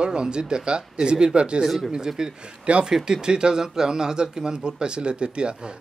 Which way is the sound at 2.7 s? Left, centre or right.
Right.